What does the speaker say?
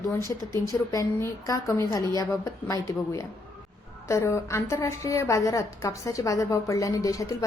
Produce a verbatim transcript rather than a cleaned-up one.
दोनशे ते तीनशे रुपयांनी का कमी झाले याबाबत माहिती बघूया. तर आंतरराष्ट्रीय बाजारात कापसाचे बाजारभाव पडल्याने देशातील.